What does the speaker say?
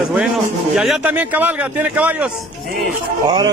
Bueno, y allá también cabalga, ¿tiene caballos? Sí. Ahora.